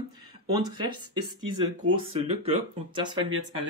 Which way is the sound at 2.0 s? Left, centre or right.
Centre.